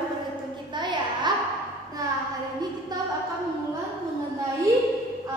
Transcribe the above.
Penelitian kita ya. Nah, hari ini kita akan mengulang mengenai